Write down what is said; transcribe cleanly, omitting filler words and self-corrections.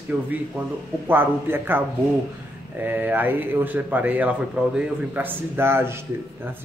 Que eu vi quando o Quarupi acabou. Aí eu separei, ela foi para a aldeia, eu vim para a cidade.